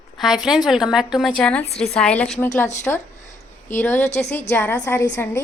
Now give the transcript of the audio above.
Hi friends, welcome back to my channel Shri Sai Lakshmi cloth store. ఈరోజు వచ్చేసి Zara saris అండి.